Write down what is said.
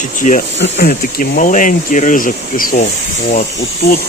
Є такий маленький рижик пішов. От, отут.